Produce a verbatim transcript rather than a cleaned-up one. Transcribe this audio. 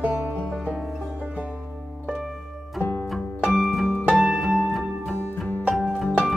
(no speech)